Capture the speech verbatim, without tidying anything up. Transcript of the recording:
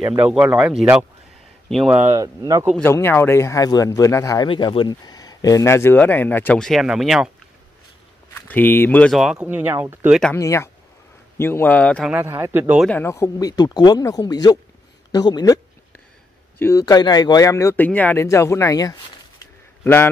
Em đâu có nói làm gì đâu. Nhưng mà nó cũng giống nhau đây, hai vườn, vườn na Thái với cả vườn na dứa này là trồng xen vào với nhau. Thì mưa gió cũng như nhau, tưới tắm như nhau. Nhưng mà thằng na Thái tuyệt đối là nó không bị tụt cuống, nó không bị rụng, nó không bị nứt. Chứ cây này của em nếu tính ra đến giờ phút này nhá, là.